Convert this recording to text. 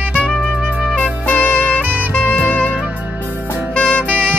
(no speech)